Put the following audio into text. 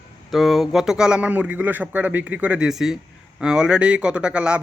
তো গতকাল আমার মুরগিগুলো সব কয়টা বিক্রি করে দিয়েছি। অলরেডি কত টাকা লাভ।